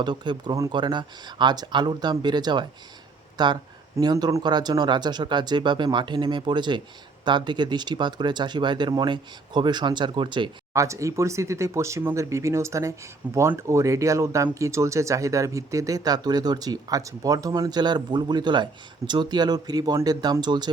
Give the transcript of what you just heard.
পদক্ষেপ গ্রহণ করে না। আজ আলুর দাম বেড়ে যাওয়ায় তার নিয়ন্ত্রণ করার জন্য রাজ্য সরকার যেভাবে মাঠে নেমে পড়েছে, তার দিকে দৃষ্টিপাত করে চাষি ভাইদের মনে ক্ষোভের সঞ্চার ঘটছে। আজ এই পরিস্থিতিতে পশ্চিমবঙ্গের বিভিন্ন স্থানে বন্ড ও রেডি আলুর দাম কী চলছে চাহিদার ভিত্তিতে তা তুলে ধরছি। আজ বর্ধমান জেলার বুলবুলিতলায় জ্যোতি আলুর ফ্রি বন্ডের দাম চলছে।